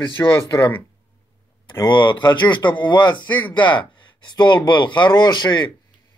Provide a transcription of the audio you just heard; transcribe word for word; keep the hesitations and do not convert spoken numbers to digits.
И сестрам. Вот. Хочу, чтобы у вас всегда стол был хороший.